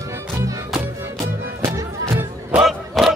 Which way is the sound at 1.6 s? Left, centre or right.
Right.